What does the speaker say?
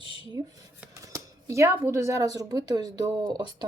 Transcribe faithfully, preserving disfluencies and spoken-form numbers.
Я буду зараз робити ось до.